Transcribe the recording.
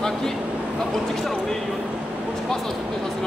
先、あ、こっち来たら俺いるよ。こっちパスは絶対させない。